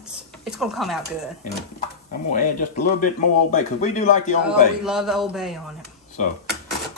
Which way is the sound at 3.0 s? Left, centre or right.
Left.